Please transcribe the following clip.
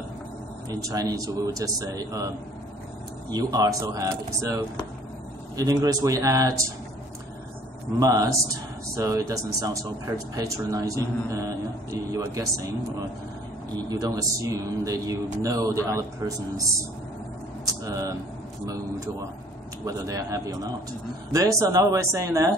In Chinese, we would just say, "You are so happy." So in English, we add "must," so it doesn't sound so patronizing. Yeah, you are guessing, or you don't assume that you know the other person's mood or whether they are happy or not. There's another way of saying that.